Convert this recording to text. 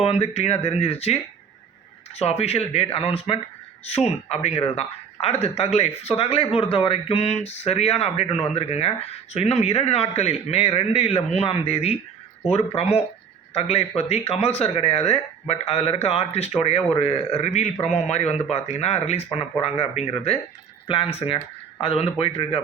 வந்து க்ளீனாக தெரிஞ்சிருச்சு. So official date announcement soon அப்படிங்கிறது தான். அடுத்து தக் லைஃப். ஸோ தக் லைஃப் பொறுத்த வரைக்கும் சரியான அப்டேட் ஒன்று வந்திருக்குங்க. ஸோ இன்னும் 2 நாட்களில் மே 2 இல்லை 3ஆம் தேதி ஒரு ப்ரமோ தக் லைஃப் பற்றி, கமல் சார் கிடையாது, பட் அதில் இருக்க ஆர்டிஸ்டோடைய ஒரு ரிவீல் ப்ரமோ மாதிரி வந்து பார்த்தீங்கன்னா ரிலீஸ் பண்ண போகிறாங்க அப்படிங்கிறது பிளான்ஸுங்க. அது வந்து போயிட்டுருக்கு.